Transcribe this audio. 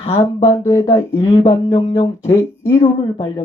한반도에다 일반명령 제1호를 발령.